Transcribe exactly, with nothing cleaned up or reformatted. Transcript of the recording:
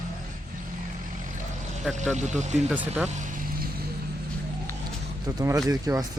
একটা, দুটো, তিনটা সেট। তো তোমরা যদি কেউ আসতে।